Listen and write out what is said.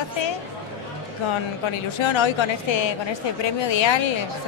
Hace con ilusión hoy con este premio Dial.